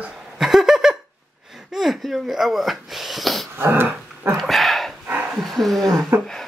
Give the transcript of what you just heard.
Junge, aua.